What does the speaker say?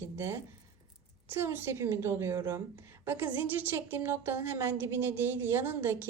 Tığım üstü ipimi doluyorum. Bakın zincir çektiğim noktanın hemen dibine değil yanındaki